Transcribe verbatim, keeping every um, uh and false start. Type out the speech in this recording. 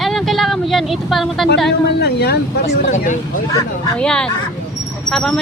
Anong kailangan mo dyan? Ito para matanda. Pareho man lang yan. Pareho lang yan. Oh, ito na. O yan. Para.